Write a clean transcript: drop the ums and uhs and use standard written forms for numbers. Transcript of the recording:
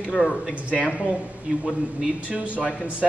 Particular example, you wouldn't need to, so I can set